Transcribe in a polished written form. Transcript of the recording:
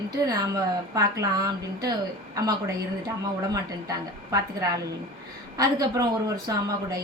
நாம் பார்க்கலாம் அப்படின்ட்டு அம்மா கூட இருந்துட்டு அம்மா விட மாட்டேன்ட்டாங்க, பார்த்துக்கிற ஆள் இல்லைன்னு. அதுக்கப்புறம் ஒரு வருஷம் அம்மா கூட.